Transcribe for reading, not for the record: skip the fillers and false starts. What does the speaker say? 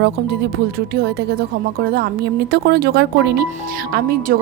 রকম যদি ভুল ত্রুটি হয়ে থাকে তো ক্ষমা করে দাও। আমি এমনিতেও কোনো জোগাড় করিনি, আমি।